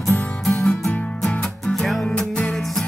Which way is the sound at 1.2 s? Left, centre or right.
Centre.